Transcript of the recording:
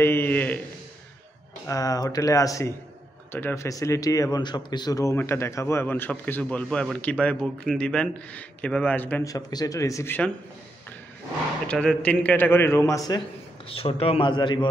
এই হোটেলে আসি, তো এটার ফেসিলিটি এবং সব কিছু রুম একটা দেখাবো এবং সব কিছু বলবো এবং কীভাবে বুকিং দিবেন, কীভাবে আসবেন, সব কিছু। এটা রিসিপশন। এটাতে তিন ক্যাটাগরি রুম আছে, ছোট, মাঝারি, বড়।